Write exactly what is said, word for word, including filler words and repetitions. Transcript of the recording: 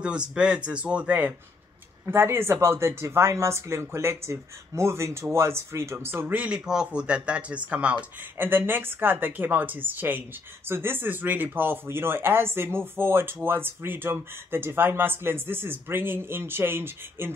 Those birds as well there. That is about the divine masculine collective moving towards freedom. So really powerful that that has come out. And the next card that came out is change. So this is really powerful. You know, as they move forward towards freedom, the divine masculines, this is bringing in change in